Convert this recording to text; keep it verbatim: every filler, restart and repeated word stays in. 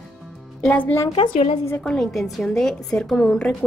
Las blancas yo las hice con la intención de ser como un recuerdo.